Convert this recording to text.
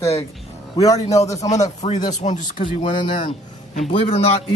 Egg. We already know this. I'm going to free this one just because he went in there and believe it or not,